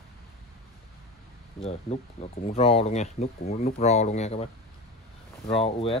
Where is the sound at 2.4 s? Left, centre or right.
Centre.